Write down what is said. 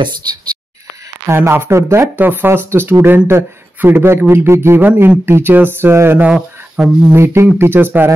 And after that, the first student feedback will be given in teachers meeting, teachers parent.